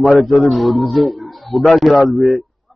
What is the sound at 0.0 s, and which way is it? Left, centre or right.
A man's voice, centre.